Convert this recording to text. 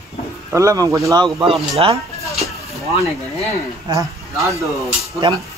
పర్లే మేము కొంచెం లావుకు బాగా ఉందా? బాగున్నాయి కానీ రాడ్డు.